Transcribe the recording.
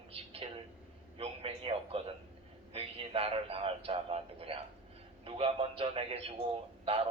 시킬 용맹이 없거든 능히 나를 당할 자가 누구냐? 누가 먼저 내게 주고 나로.